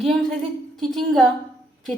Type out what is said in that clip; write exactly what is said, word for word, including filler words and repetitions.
Medium সাইজের চিচিঙ্গা।